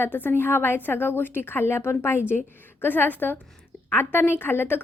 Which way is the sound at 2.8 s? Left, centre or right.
Left.